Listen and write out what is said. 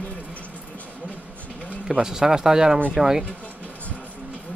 ¿Qué pasa? ¿Se ha gastado ya la munición aquí?